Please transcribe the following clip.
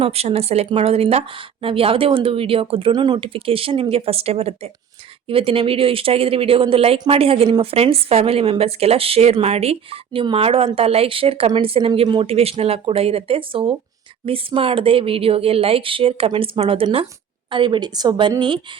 ಆಪ್ಷನ್ನ select ಮಾಡೋದ್ರಿಂದ ನಾವು ಯಾವುದೇ ಒಂದು ವಿಡಿಯೋ ಹಾಕಿದ್ರೂ ನೋಟಿಫಿಕೇಷನ್ ನಿಮಗೆ ಫಸ್ಟೇ ಬರುತ್ತೆ. ಇವತ್ತಿನ ವಿಡಿಯೋ ಇಷ್ಟ ಆಗಿದ್ರೆ ವಿಡಿಯೋಗೊಂದು ಲೈಕ್ ಮಾಡಿ, ಹಾಗೆ ನಿಮ್ಮ ಫ್ರೆಂಡ್ಸ್, ಫ್ಯಾಮಿಲಿ ಮೆಂಬರ್ಸ್ಗೆಲ್ಲ ಶೇರ್ ಮಾಡಿ. ನೀವು ಮಾಡುವಂಥ like, share, comments ನಮಗೆ ಮೋಟಿವೇಶ್ನಲ್ ಆಗಿ ಕೂಡ ಇರುತ್ತೆ. ಸೊ ಮಿಸ್ ಮಾಡದೆ ವಿಡಿಯೋಗೆ like, share, comments ಮಾಡೋದನ್ನು ಮರಿಬೇಡಿ. ಸೊ ಬನ್ನಿ.